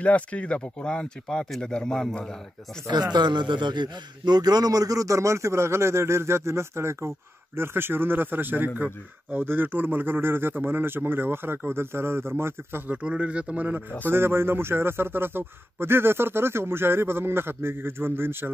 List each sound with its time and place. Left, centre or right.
0.0 s speech: centre
2.9 s a man's voice: right
12.8 s a man's voice: centre
14.1 s a man's voice: right